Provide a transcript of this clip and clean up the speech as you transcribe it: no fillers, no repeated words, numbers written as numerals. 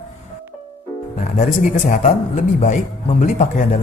Nah, dari segi kesehatan, lebih baik membeli pakaian dalam.